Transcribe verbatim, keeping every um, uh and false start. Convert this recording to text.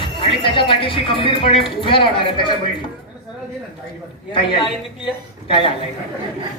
आणि त्याच्या पाठीशी खंबीरपणे उभ्या राहणाऱ्या त्याच्या बहिणी. ताई आहे. त्या आलाय.